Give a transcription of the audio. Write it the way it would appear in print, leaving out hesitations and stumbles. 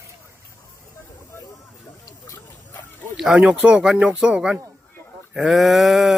เอายกโซ่กันยกโซ่กัน เอ